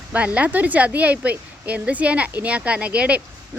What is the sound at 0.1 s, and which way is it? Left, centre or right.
Speech, centre.